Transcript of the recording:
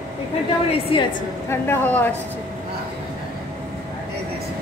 এখানটা আবার এসি আছে, ঠান্ডা হাওয়া আসছে।